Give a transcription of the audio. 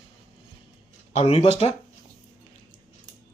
আর রুই মাছটা।